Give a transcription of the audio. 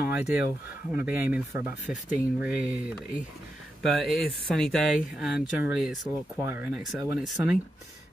Not ideal. I want to be aiming for about 15 really, but it is a sunny day and generally it's a lot quieter in Exeter when it's sunny.